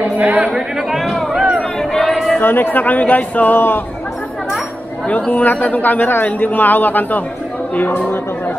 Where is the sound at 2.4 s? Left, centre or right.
Left.